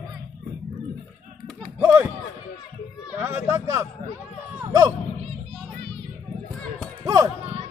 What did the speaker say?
Hoi. Jangan tangkap. Go. Go.